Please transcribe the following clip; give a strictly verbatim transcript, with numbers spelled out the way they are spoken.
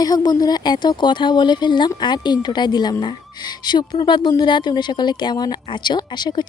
যাই হোক বন্ধুরা, এত কথা বলে ফেললাম আর ইন্ট্রোটাই দিলাম না। সুপ্রভাত বন্ধুরা, তোমরা সকলে কেমন আছো? আশা করছি।